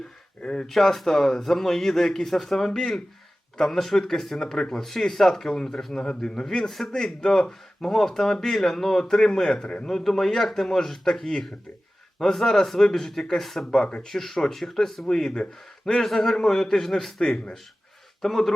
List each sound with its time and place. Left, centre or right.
0.4 s speech: centre
0.7 s speech: centre
6.7 s a man's voice: centre
6.9 s speech: centre
9.8 s speech: centre
13.7 s speech: left
14.1 s speech: centre
18.2 s speech: centre